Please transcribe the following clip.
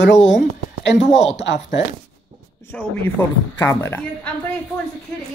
Room and what after? Show me for camera. I'm going to phone security.